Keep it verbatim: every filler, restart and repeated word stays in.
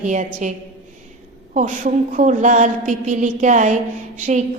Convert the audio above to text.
আছে। অসংখ্য লাল পিপীলিকায় সেই।